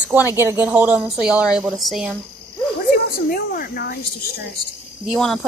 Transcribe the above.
Just want to get a good hold of them so y'all are able to see them. What if he wants a mealworm? No, he's too stressed. Do you want to put